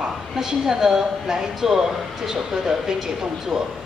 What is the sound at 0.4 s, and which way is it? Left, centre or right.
A woman's voice, centre.